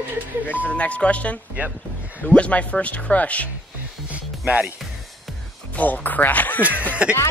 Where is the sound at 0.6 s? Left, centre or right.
Left.